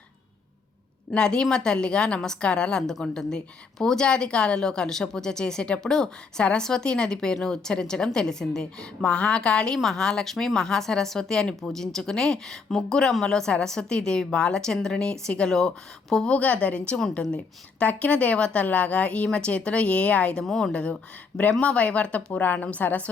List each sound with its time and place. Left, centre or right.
1.1 s speech: centre
9.7 s speech: centre
16.2 s a woman's voice: left
17.8 s a woman's voice: left
20.4 s speech: centre
21.6 s a woman's voice: left